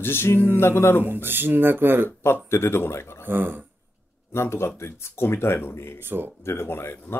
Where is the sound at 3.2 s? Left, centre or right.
Right.